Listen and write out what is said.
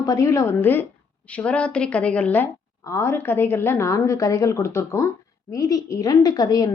பதிவில் வந்து சிவராத்திரி கதைகளில் 6 கதைகளில் 4 கதைகள் கொடுத்துருக்கோம். மீதி 2 கதையை.